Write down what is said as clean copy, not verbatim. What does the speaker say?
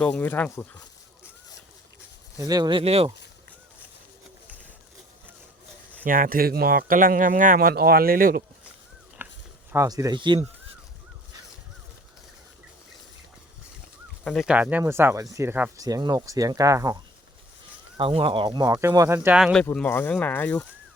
ลงอยู่ทางฝุ่น เร็วๆเร็วๆหญ้าถึกหมอกกำลังงามๆอ่อนๆเร็วๆลูก ข้าวสิได้กิน บรรยากาศยามมื้อเช้าก็จั่งซี้ล่ะครับ เสียงนกเสียงกาฮ้อง เอางัวออกหมอกยังบ่ทันจางเลยพุ่นหมอกยังหนาอยู่